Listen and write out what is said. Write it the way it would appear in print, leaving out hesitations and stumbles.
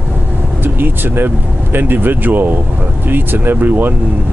To each and every individual, to each and every one.